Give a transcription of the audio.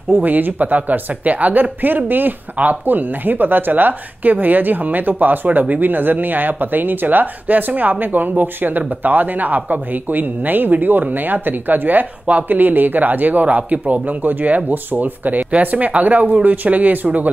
वो भैया जी पता कर सकते हैं। अगर फिर भी आपको नहीं पता चला कि भैया जी हमें तो पासवर्ड अभी भी नजर नहीं आया, पता ही नहीं चला, तो ऐसे में आपने कमेंट बॉक्स के अंदर बता देना, आपका भाई कोई नई वीडियो और नया तरीका जो है वो आपके लिए लेकर आ जाएगा और आपकी प्रॉब्लम को जो है वो सोल्व करे। तो ऐसे में अगर आपको वीडियो अच्छी लगी इस वीडियो को।